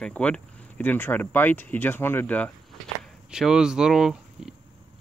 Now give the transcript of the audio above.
Snake would. He didn't try to bite. He just wanted to show his little